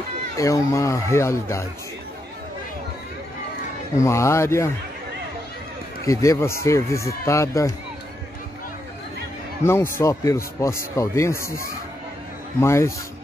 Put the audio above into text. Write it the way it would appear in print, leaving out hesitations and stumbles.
É uma realidade. Uma área que deva ser visitada não só pelos poços caldenses, mas